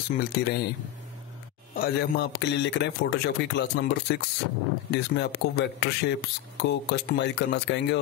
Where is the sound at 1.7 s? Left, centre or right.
Left.